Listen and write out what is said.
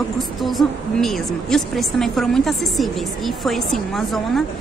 Gostoso mesmo. E os preços também foram muito acessíveis. E foi assim, uma zona